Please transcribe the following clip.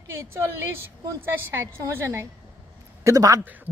কি 40, 50, 60 সমস্যা নাই। কিন্তু ভাত।